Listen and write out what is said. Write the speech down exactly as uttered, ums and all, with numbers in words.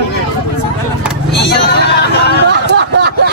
Iya.